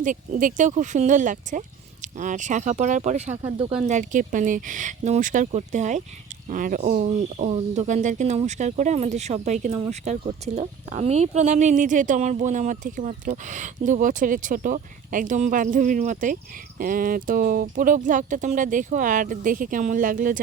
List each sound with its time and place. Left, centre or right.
0.0 s speech: right